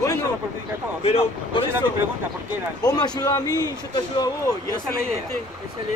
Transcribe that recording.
Bueno, Eso nos perjudica a todos. Pero por eso Esa era mi pregunta, ¿por qué era? Vos me ayudás a mí, yo te ayudo a vos. Y así, Esa es la idea. ¿Viste? Esa es la